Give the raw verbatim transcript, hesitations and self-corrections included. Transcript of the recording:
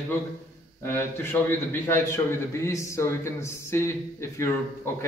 Facebook uh, to show you the beehive, show you the bees, so you can see if you're okay.